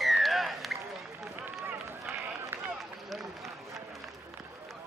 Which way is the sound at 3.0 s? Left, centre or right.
Centre.